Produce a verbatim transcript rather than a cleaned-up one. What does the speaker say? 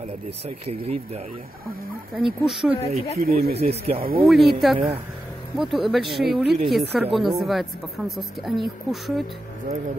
Elle a des sacrées griffes derrière. Вот. Они кушают Ils tuent les escargots. Улиток. Mais, Вот большие улитки, эскарго называются по-французски. Они их кушают.